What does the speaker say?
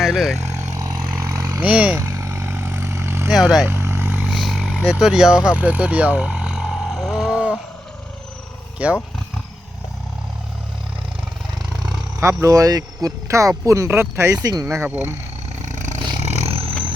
เลย นี่ แนวใด ได้ตัวเดียวครับได้ตัวเดียว โอ้ แก้ว ครับโดยกุดข้าวปุ้นรถไถซิ่งนะครับผม